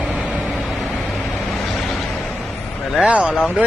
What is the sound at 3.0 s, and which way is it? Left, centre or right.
Speech, right.